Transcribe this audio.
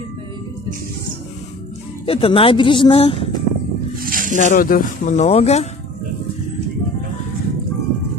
Это набережная. Народу много.